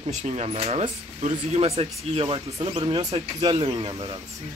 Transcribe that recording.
70 mingdan beramiz. 128 gigabaytlisini 1 million 850 mingdan beramiz.